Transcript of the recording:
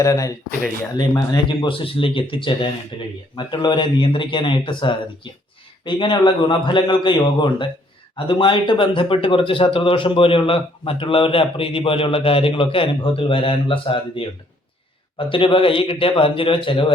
എത്തിച്ചേരാനായിട്ട് കഴിയുക, അല്ലെങ്കിൽ മാനേജിങ് പൊസിഷനിലേക്ക് എത്തിച്ചേരാനായിട്ട് കഴിയുക, മറ്റുള്ളവരെ നിയന്ത്രിക്കാനായിട്ട് സാധിക്കുക. അപ്പം ഇങ്ങനെയുള്ള ഗുണഫലങ്ങൾക്ക് യോഗമുണ്ട്. അതുമായിട്ട് ബന്ധപ്പെട്ട് കുറച്ച് ശത്രുദോഷം പോലെയുള്ള മറ്റുള്ളവരുടെ അപ്രീതി പോലെയുള്ള കാര്യങ്ങളൊക്കെ അനുഭവത്തിൽ വരാനുള്ള സാധ്യതയുണ്ട്. 10 രൂപ കയ്യിൽ കിട്ടിയാൽ 15 രൂപ ചിലവ്.